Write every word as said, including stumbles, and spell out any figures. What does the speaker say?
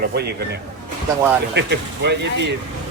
เราพ่อเอกกันเนี่ย จังหวะนี่แหละ ว่าเอ็ดดี้